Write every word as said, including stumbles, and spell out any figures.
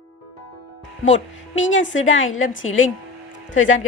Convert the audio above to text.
một. Mỹ nhân xứ Đài Lâm Chí Linh. Thời gian